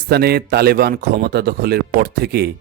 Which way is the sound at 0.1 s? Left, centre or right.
Right.